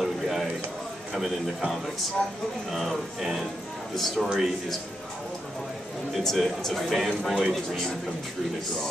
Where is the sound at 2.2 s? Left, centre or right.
Left.